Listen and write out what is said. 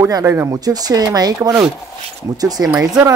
Nha, đây là một chiếc xe máy các bạn ơi. Một chiếc xe máy rất là